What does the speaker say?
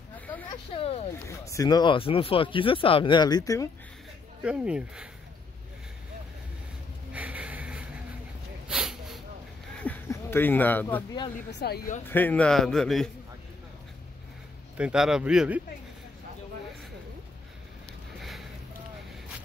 Já tô me achando. Se não, ó, se não for aqui, você sabe, né? Ali tem um caminho. Tem nada. Vou abrir ali pra sair, ó. Tem nada ali. Tentaram abrir ali?